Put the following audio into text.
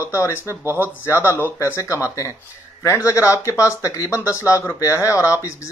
होता है और इसमें बहुत ज़्यादा लोग पैसे कमाते हैं। फ्रेंड्स, अगर आपके पास तकरीबन 10 लाख रुपया है और आप इस